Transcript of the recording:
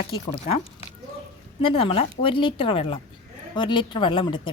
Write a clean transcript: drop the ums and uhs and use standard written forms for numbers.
ആക്കി കൊടുക്കാം. എന്നിട്ട് നമ്മൾ 1 ലിറ്റർ വെള്ളം എടുത്തിട്ട്.